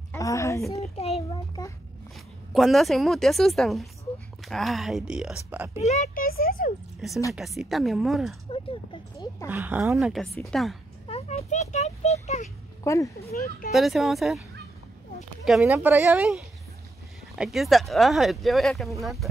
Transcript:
Ay, Dios. ¿Cuándo hacen mu? ¿Te asustan? Sí. Ay, Dios, papi. Mira, ¿qué es eso? Es una casita, mi amor. Una casita. Ajá, una casita. Ay, pica, pica. ¿Cuál? Pica. Espérese, vamos a ver. Camina para allá, ve. Aquí está. Ay, yo voy a caminar.